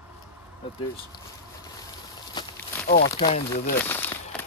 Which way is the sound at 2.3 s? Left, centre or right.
Centre.